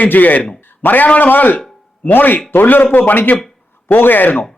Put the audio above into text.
ചെയ്യുകയായിരുന്നു. മറിയാമ്മയുടെ മകൾ മോളി തൊഴിലുറപ്പ് പണിക്ക് പോവുകയായിരുന്നു.